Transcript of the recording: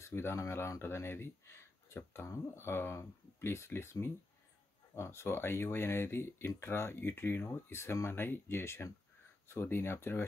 విధానం ఎలా ఉంటుంది అనేది చెప్తాను. Please listen me. So IUI అనేది ఇంట్రా యూట్రినో ఇన్సెమినైజేషన్. సో దీని అబ్జర్వేషన్.